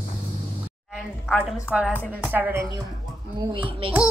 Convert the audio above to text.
And Artemis Fowl has even started a new movie making.